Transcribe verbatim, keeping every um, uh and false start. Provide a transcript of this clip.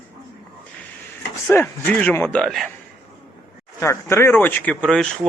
Все, ріжемо далі. Так, три рочки пройшло.